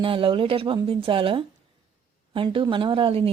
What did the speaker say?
Love letter పంపించాలా అంటూ మనవరాలిని.